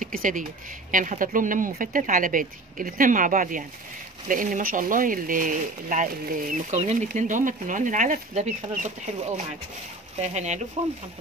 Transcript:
الكيسة ديت، يعني حطيت لهم نم مفتت على بادي الاثنين مع بعض يعني، لأن ما شاء الله المكونين الاثنين ده هم من نوعين العلف ده بيخلي البط حلو قوي معاكم. فهنعلفهم.